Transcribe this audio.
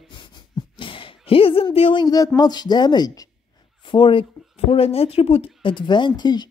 He isn't dealing that much damage. For an attribute advantage.